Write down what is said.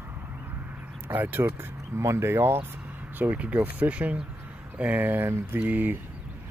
I took Monday off so we could go fishing, and the